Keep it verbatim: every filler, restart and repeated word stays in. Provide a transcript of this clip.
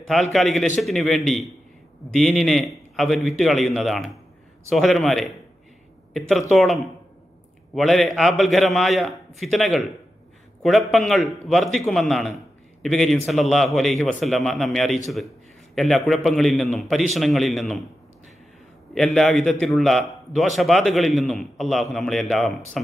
താൽക്കാലിക ലക്ഷ്യത്തിന് വേണ്ടി ദീനിനെ അവൻ വിട്ടുകളയുന്നതാണ്. സഹോദരന്മാരെ, എത്രത്തോളം വളരെ ആപൽക്കരമായ ഫിത്നകൾ, കുഴപ്പങ്ങൾ വർദ്ധിക്കുമെന്നാണ് നബി കരീം സല്ലല്ലാഹു അലൈഹി വസല്ലമ നമ്മെ അറിയിച്ചത്. എല്ലാ കുഴപ്പങ്ങളിൽ നിന്നും പരീക്ഷണങ്ങളിൽ നിന്നും എല്ലാ വിധത്തിലുള്ള ദോഷബാധകളിൽ നിന്നും അള്ളാഹു നമ്മളെല്ലാം.